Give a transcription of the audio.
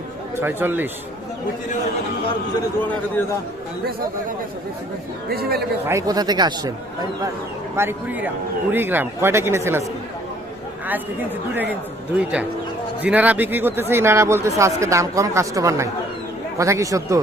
46। ভাই কোথা থেকে আসছেন? বাড়ি কুড়িগ্রাম। কুড়িগ্রাম। কয়টা কিনেছেন আজকে? আজকে কিনছি দুটা কিনছি। দুইটা। যিনারা বিক্রি করতেছে ইনারা বলতেছে আজকে দাম কম, কাস্টমার নাই। কথা কি সত্য?